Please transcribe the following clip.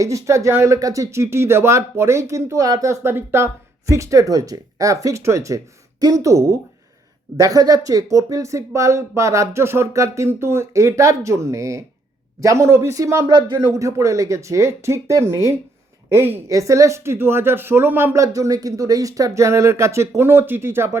Registrar জেনারেলের কাছে চিঠি দেওয়ার পরেই কিন্তু 28 তারিখটা ফিক্সড হয়েছে। কিন্তু দেখা যাচ্ছে কপিল সিব্বল বা রাজ্য সরকার কিন্তু এটার জন্যে যেমন ওবিসি মামলার জন্য উঠে পড়ে লেগেছে, ঠিক তেমনি এই SLST 2016 মামলার জন্য কিন্তু রেজিস্ট্রার জেনারেলের কাছে কোনো চিঠি চাপা।